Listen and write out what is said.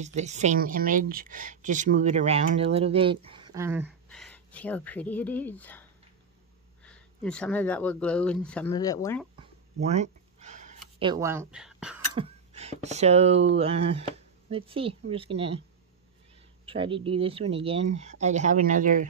The same image, just move it around a little bit. See how pretty it is? And some of that will glow and some of it won't. It won't. So, let's see. I'm just gonna try to do this one again. I have another.